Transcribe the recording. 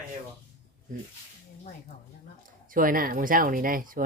บ่ แมงไม้เข้าจักเนาะ ช่วยหน้ามื้อเช้านี่ได้ช่วย